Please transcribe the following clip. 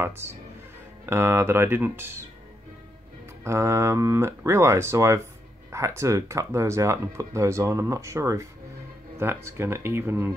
Parts that I didn't realize, so I've had to cut those out and put those on. I'm not sure if that's going to even